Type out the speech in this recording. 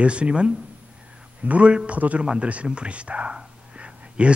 예수님은 물을 포도주로 만드시는 분이시다.